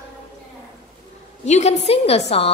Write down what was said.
You can sing a song.